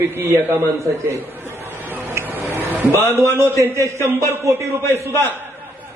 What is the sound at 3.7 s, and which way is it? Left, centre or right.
A man's voice, right.